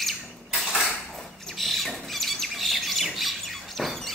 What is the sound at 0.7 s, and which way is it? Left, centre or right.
Bird, centre.